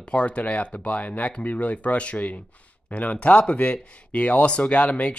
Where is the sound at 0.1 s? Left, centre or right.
Left.